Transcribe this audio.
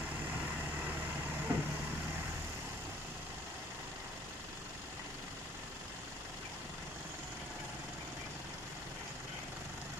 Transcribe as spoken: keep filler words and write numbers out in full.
(no speech)